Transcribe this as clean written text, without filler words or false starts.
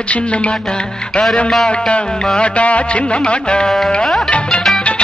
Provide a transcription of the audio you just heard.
చిన్న మాట, అరే మాట మాట చిన్న మాట.